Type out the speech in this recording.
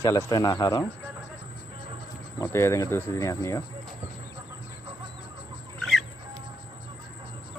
చాలా ఇష్టమైన ఆహారం. మొత్తం ఏ విధంగా దూసి తినేస్తున్నాయో.